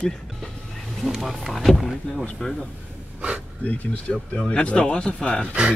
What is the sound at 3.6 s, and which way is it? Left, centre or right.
Speech, left.